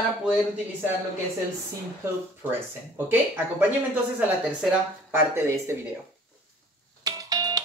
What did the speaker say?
Para poder utilizar lo que es el simple present, ¿ok? Acompáñenme entonces a la tercera parte de este video.